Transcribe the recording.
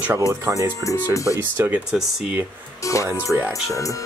Trouble with Kanye's producers, but you still get to see Glenn's reaction.